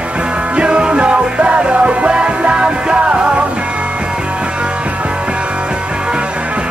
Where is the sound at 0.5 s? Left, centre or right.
Right.